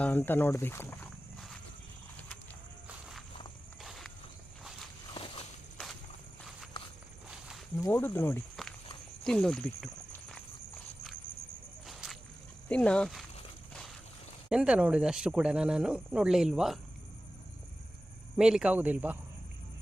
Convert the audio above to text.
ಅಂತ ನೋಡಬೇಕು. ನೋಡುದು ನೋಡಿ, ತಿನ್ನೋದು ಬಿಟ್ಟು. ತಿನ್ನ ಎಂತ ನೋಡುದು ಅಷ್ಟು ಕೂಡ ನಾನು ನೋಡಲೇ ಇಲ್ವಾ? ಮೇಲಿಕ್ಕಾಗೋದಿಲ್ವಾ?